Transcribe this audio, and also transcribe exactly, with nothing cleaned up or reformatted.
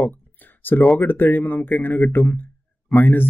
So log എടുത്തു കഴിയുമ്പോൾ നമുക്ക് എങ്ങനെ കിട്ടും? മൈനസ്.